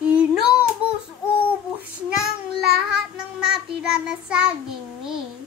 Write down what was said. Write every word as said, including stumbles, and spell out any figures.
Inubos-ubos niyang lahat ng natira na saging ni.